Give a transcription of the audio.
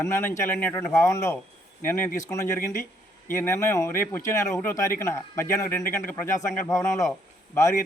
సన్మానించాలనేటువంటి భావనలో నిర్ణయం తీసుకోవడం జరిగింది. ఈ నిర్ణయం రేపు వచ్చే నెల 1వ తారీఖున మధ్యాహ్నం 2 గంటలకు ప్రజా సంఘ భవనంలో భారీ